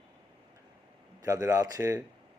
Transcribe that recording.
যাদের আছে।